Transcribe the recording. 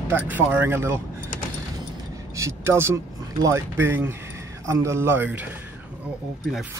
Backfiring a little. She doesn't like being under load, or you know,